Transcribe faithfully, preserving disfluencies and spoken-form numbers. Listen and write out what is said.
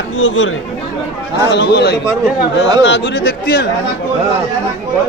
করে। আসসালামু আলাইকুম। না ঘুরে দেখতে।